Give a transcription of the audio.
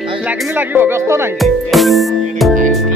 ଲାଗିନି, ଲାଗିବ, ବ୍ୟସ୍ତ ନାହିଁ।